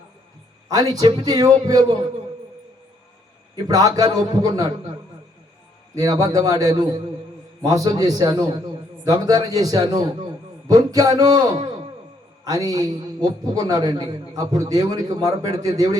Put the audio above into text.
అని చెప్తే ఏ ఉపయోగం? ఇప్పుడు ఆకాను ఒప్పుకున్నాడు, నేను అబద్ధం ఆడాను, మోసం చేశాను, దొంగతనం చేశాను, బొంకాను అని ఒప్పుకున్నాడండి. అప్పుడు దేవునికి మొరపెడితే దేవుడు